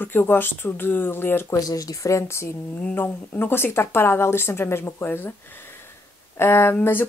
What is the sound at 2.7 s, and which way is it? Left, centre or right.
A woman's voice, left.